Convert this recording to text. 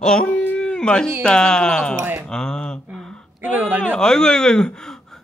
맛있다. 상큼한 거 좋아해. 아. 응. 이거 난리 났다. 아이고, 아이고, 아이고.